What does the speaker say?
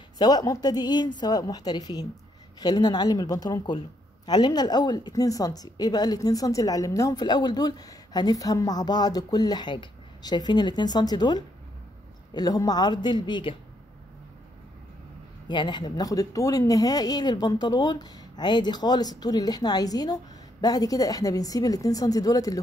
سواء مبتدئين سواء محترفين. خلينا نعلم البنطلون كله. علمنا الأول 2 سنتي. إيه بقى ال 2 سنتي اللي علمناهم في الأول دول؟ هنفهم مع بعض كل حاجة. شايفين ال 2 سنتي دول اللي هم عرض البيجة، يعني إحنا بناخد الطول النهائي للبنطلون عادي خالص، الطول اللي إحنا عايزينه. بعد كده إحنا بنسيب ال 2 سنتي دولت اللي